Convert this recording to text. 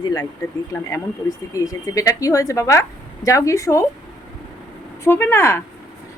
যে লাইভটা দেখলাম, এমন পরিস্থিতি এসেছে। বেটা কি হয়েছে বাবা? যাও গিয়ে শোবে না।